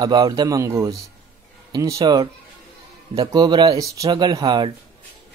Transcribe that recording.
About the mongoose. In short, the cobra struggled hard.